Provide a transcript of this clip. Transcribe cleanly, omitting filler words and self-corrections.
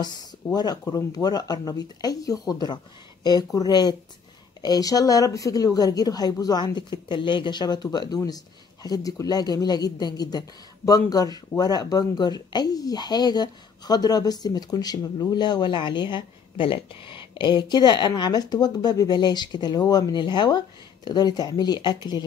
ورق كرنب، ورق قرنبيط، اي خضرة، كرات، ان شاء الله يا رب فجل وجرجير هيبوظوا عندك في التلاجة، شبت وبقدونس، الحاجات دي كلها جميلة جدا جدا. بنجر، ورق بنجر، اي حاجة خضرة بس ما تكونش مبلوله ولا عليها بلل. كده أنا عملت وجبة ببلاش كده، اللي هو من الهوا تقدري تعملي اكل.